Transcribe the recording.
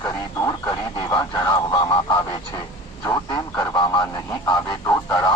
કરી દૂર કરી દેવા જણાવવામાં આવે છે. જો તેમ કરવામાં નહીં આવે તો તળાવ.